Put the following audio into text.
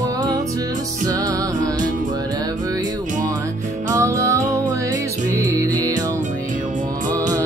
World to the sun, whatever you want, I'll always be the only one.